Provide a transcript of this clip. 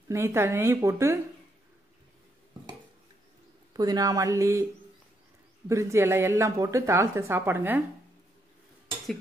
நெய் போட்டு புதினா, மல்லி, பிரிஞ்சி இலை எல்லாம் போட்டு தாளித்த சாப்பாடுங்க.